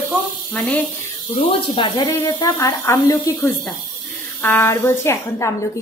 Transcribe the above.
মানে রোজ বাজারে যেতাম আর আমলকি খুঁজতাম, আর বলছি এখন তো আমলকি।